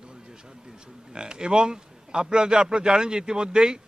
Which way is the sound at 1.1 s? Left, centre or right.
Right.